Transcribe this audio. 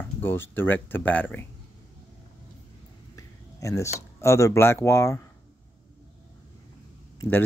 goes direct to battery. And this other black wire, that